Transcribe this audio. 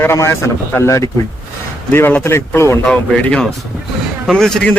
രസകരമായ സ്ഥലം കല്ലാടിക്കുഴി. ഇത് ഈ വെള്ളത്തിൽ എപ്പോഴും ഉണ്ടാവും, പേടിക്കണം. നമുക്ക് ശരിക്കും.